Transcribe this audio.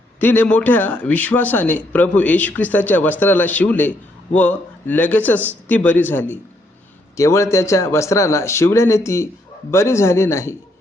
तिने मोठ्या विश्वासाने प्रभू येशू ख्रिस्ताच्या वस्त्राला शिवले व लगेचच ती बरी झाली. केवळ त्याच्या वस्त्राला शिवल्याने ती बरी झाली नाही.